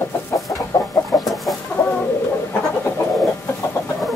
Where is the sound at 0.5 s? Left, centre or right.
Left.